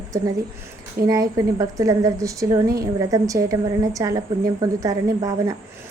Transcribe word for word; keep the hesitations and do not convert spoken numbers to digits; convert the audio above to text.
చెప్తున్నది. వినాయకుని భక్తులందరి దృష్టిలోని వ్రతం చేయటం వలన చాలా పుణ్యం పొందుతారని భావన.